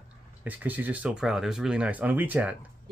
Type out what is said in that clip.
It's because she's just so proud. It was really nice. On WeChat.